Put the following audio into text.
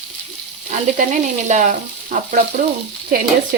అందుకనే నేను ఇలా అప్పుడప్పుడు చేంజెస్.